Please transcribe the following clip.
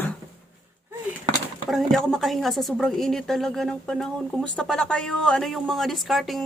Ay, parang hindi ako makahinga sa sobrang init talaga ng panahon. Kumusta pala kayo? Ano yung mga discarding?